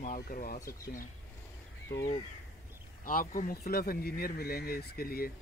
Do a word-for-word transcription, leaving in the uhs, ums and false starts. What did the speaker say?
इस्तेमाल करवा सकते हैं। तो आपको मुख्तलिफ इंजीनियर मिलेंगे इसके लिए।